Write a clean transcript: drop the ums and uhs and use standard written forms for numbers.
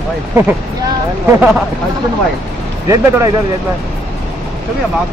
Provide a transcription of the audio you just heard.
Husband wife. Zaid भाई थोड़ा इधर, जैद भाई। Show me a mask.